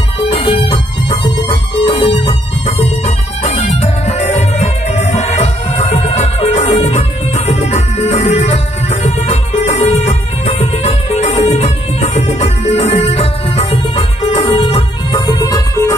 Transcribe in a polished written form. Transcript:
(no speech)